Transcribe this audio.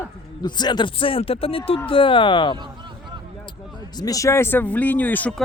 Ну, центр, в центр, та не туди. Зміщайся в лінію і шукай.